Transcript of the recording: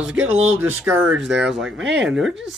Was getting a little discouraged there. I was like, man, they're just